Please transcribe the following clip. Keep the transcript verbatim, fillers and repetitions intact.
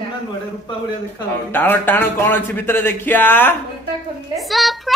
ରୂପା ଭଳିଆ ଦେଖାଯାଉଛି। ଟାଣ ଟାଣ, କଣ ଅଛି ଭିତରେ ଦେଖିବା।